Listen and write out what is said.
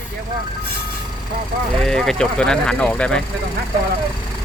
เอ๊ะกระจกตัวนั้นหันออกได้ไหม ไม่ต้องหักต่อหรอก